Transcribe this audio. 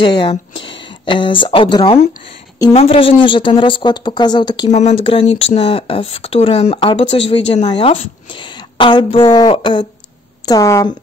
Dzieje z Odrą. I mam wrażenie, że ten rozkład pokazał taki moment graniczny, w którym albo coś wyjdzie na jaw, albo ta